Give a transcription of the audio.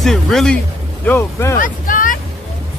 Is it really? Yo, fam. What's God?